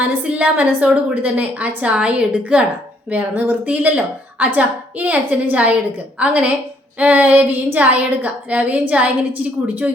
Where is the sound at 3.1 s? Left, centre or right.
Right.